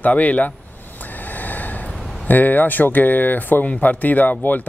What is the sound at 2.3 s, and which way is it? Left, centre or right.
Speech, left.